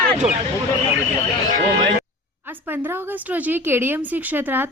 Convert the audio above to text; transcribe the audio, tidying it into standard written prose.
आज 15 ऑगस्ट रोजी केडीएमसी क्षेत्रात.